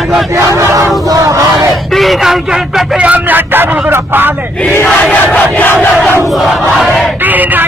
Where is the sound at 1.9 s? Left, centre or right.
Centre.